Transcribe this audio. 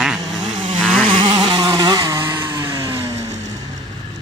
(no speech)